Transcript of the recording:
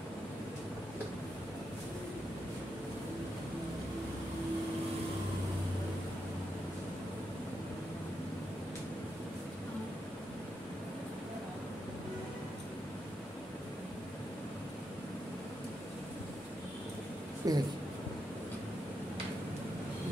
Yes.